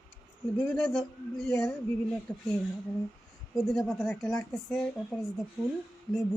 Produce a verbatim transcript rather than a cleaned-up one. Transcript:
বিভিন্ন ইয়ের বিভিন্ন একটা ফ্লেভার। পুদিনা পাতার একটা লাগতেছে, অপরাজিতা ফুল, লেবু।